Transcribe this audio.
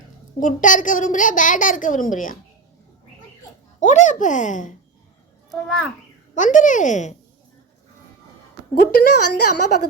குட்டா இருக்க விரும்புறியா, பேடா இருக்க விரும்புறியா? ஓடு அப்ப வந்துரு. குட்டுன்னா வந்து அம்மா பக்கத்துல.